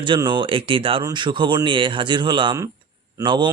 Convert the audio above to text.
জন্য একটি দারুণ সুখবর নিয়ে হাজির হলাম। নবম।